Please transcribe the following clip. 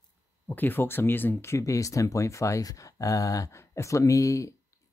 Okay folks, I'm using Cubase 10.5. If like me,